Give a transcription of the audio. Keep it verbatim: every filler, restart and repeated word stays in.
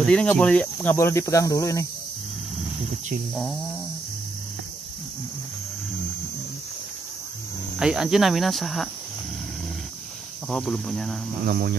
Berarti ini nggak boleh nggak boleh dipegang dulu ini. Yang kecil. Oh. Ayo anjeun namina saha? Oh, belum punya nama. Nggak mau.